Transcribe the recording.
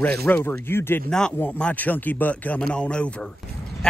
Red Rover, you did not want my chunky butt coming on over.